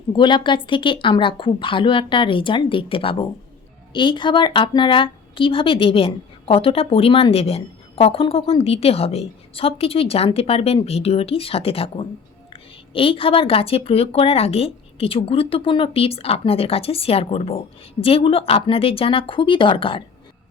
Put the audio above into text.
গোলাপ গাছ থেকে আমরা খুব ভালো একটা রেজাল্ট দেখতে পাবো। এই খাবার আপনারা কিভাবে দেবেন, কতটা পরিমাণ দেবেন, কখন কখন দিতে হবে, সব কিছুই জানতে পারবেন, ভিডিওটির সাথে থাকুন। এই খাবার গাছে প্রয়োগ করার আগে কিছু গুরুত্বপূর্ণ টিপস আপনাদের কাছে শেয়ার করব, যেগুলো আপনাদের জানা খুবই দরকার।